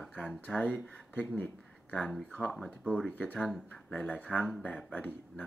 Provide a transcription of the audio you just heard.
การใช้เทคนิคการวิเคราะห์ multiple regression หลาย ๆ ครั้งแบบอดีตนะ